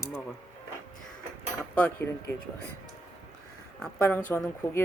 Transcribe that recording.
안 먹어요. 아빠 기름기 좋아해요. 아빠랑 저는 고기.